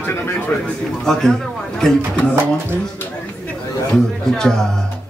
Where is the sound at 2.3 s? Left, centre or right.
Right.